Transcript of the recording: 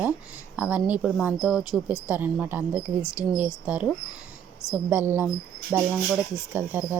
అవన్నీ ఇప్పుడు మనతో చూపిస్తారనమాట, అందరికి విజిటింగ్ చేస్తారు. సో బెల్లం కూడా తీసుకెళ్తారు కదా.